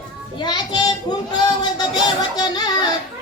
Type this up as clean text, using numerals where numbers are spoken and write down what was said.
याचे खुंटो वदते वचन.